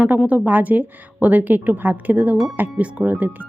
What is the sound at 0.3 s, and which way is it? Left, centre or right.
A woman's voice, right.